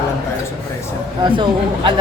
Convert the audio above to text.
Lang tayo sa present. So, alam.